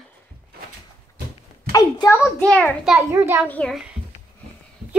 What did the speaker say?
I double dare that you're down here.